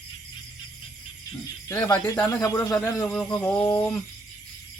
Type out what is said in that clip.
จะได้ฝากติดตามนะครับบุญรักษาครับผม